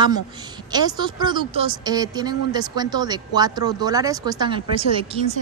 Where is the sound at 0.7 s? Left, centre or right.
Centre.